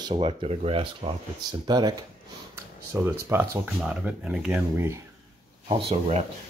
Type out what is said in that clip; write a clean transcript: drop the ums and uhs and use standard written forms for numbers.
Selected a grasscloth that's synthetic so that spots will come out of it. And again, we also wrapped